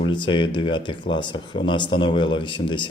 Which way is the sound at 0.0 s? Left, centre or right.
Left.